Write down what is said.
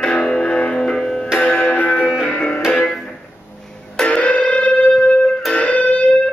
(no speech)